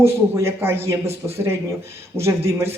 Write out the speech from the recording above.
Послугу, яка є безпосередньо вже в Димерській.